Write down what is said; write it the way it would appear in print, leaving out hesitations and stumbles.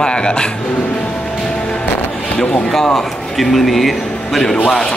มากอะ เดี๋ยวผมก็กินมื้อนี้แล้วเดี๋ยวดูว่าจะ